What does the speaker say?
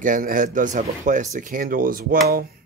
Again, it does have a plastic handle as well.